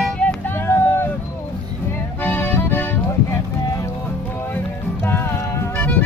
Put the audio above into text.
Y estando sufriendo, porque te busco y no estás.